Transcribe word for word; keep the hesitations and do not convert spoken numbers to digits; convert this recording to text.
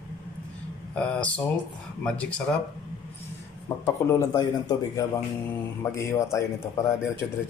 Uh, salt, Magic Sarap. Magpakulo lang tayo ng tubig habang maghihiwa tayo nito para diretso-diretso.